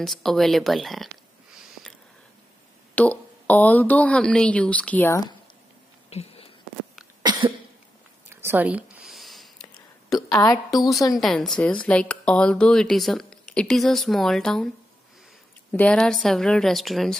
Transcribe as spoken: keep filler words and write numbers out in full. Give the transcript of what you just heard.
Available हैं। तो although हमने use किया, sorry, to add two sentences like although it is a it is a small town, there are several restaurants.